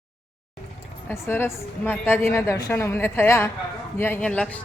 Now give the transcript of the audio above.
આ સરસ માતાજીના દર્શન અમને થયા, જે અહીંયા લક્ષ.